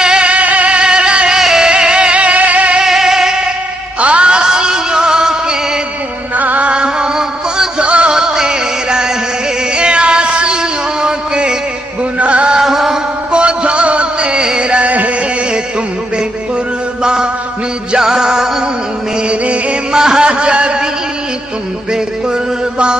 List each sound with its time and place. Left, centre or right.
0.0 s music: right
1.4 s music: centre; by 2.8 s right
2.8 s music: centre
4.0 s music: right
6.3 s music: right
6.7 s music: right
12.5 s music: centre
13.3 s music: right
17.0 s music: right
19.2 s music: right
19.9 s a sound: centre
21.9 s music: right